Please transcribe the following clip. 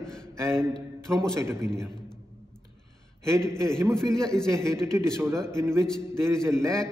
and thrombocytopenia. Hemophilia is a hereditary disorder in which there is a lack